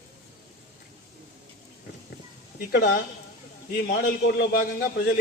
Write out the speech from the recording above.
ఇక్కడ ఈ మోడల్ కోడ్లో భాగంగా ప్రజలు.